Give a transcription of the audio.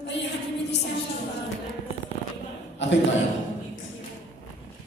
Are you happy with yourself? I think I am.